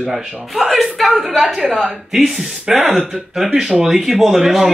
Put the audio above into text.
Radiš ovo? Pa kako drugačije radim? Ti si spremna da trpiš ovoliki bol da bi imala.